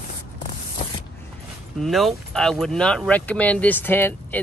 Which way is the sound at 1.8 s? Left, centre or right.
Centre.